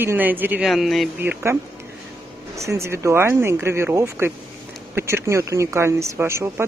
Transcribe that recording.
Стильная деревянная бирка с индивидуальной гравировкой подчеркнет уникальность вашего подарка.